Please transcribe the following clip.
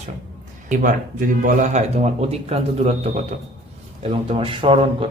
এবার যদি বলা হয় তোমার অতিক্রান্ত দূরত্ব কত এবং তোমার সরণ কত।